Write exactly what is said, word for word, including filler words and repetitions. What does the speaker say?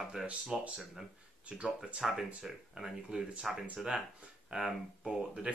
Have the slots in them to drop the tab into, and then you glue the tab into them. Um, but the